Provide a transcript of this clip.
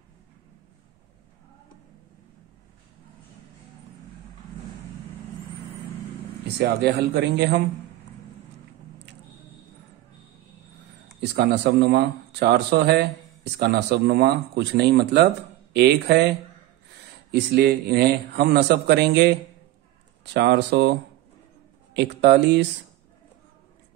इसे आगे हल करेंगे हम। इसका नसबनुमा 400 है, इसका नसबनुमा कुछ नहीं मतलब 1 है, इसलिए इन्हें हम नसब करेंगे। 441।